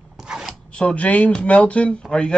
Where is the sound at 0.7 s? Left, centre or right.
Centre.